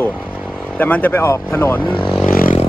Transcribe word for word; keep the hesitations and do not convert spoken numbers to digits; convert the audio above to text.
แต่มันจะไปออกถนน